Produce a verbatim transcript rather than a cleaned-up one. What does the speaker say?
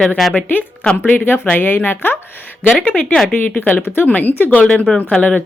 కాబట్టి కంప్లీట్గా ఫ్రై అయినాక గరిటె పెట్టి అటు ఇటు కలుపుతూ మంచి golden brown colour.